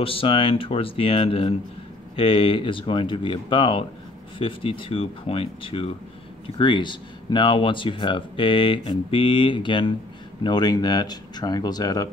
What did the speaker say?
Cosine towards the end, and A is going to be about 52.2 degrees. Now once you have A and B, again noting that triangles add up.